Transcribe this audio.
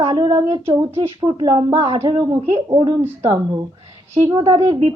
কালো রঙের 34 ফুট লম্বা 18মুখী অরুণ স্তম্ভ। সিংহদ্বারের।